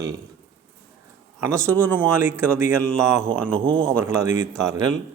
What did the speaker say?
அனஸ் இப்னு மாலிக் ரலியல்லாஹு அன்ஹு அவர்கள் அறிவித்தார்கள்.